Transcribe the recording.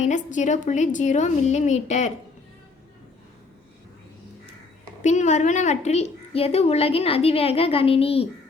-0.0 millimetre. பின்வருவனவற்றில் எது உலகின் அதிவேக கணினி?